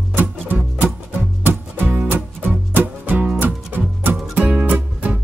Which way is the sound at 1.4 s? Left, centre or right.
Right.